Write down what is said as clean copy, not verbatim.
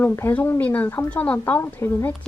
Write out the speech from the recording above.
물론 배송비는 3,000원 따로 들긴 했지.